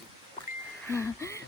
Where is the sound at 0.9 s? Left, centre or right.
Centre.